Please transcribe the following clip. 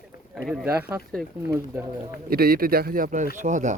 এটা দেখাচ্ছে কোন মসজিদ দেখা যাচ্ছে? এটা এটা দেখা যায় আপনার সোহাদা।